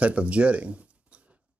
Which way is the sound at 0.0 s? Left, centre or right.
Right.